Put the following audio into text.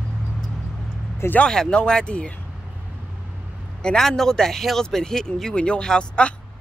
Because y'all have no idea. And I know that hell's been hitting you in your house.